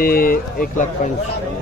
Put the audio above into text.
1 lakh 5.